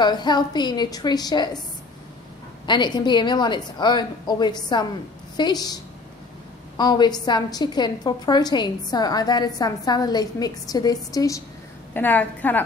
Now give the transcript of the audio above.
So healthy, nutritious, and it can be a meal on its own or with some fish or with some chicken for protein. So I've added some salad leaf mix to this dish. Then I've cut up